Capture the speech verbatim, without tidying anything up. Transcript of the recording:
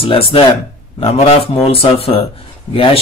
Less than number of moles of gas.